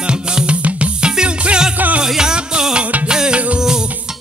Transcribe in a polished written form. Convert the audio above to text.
Bàbá o. Bí n pé ọkọ̀ ìyá pọ̀ dé o.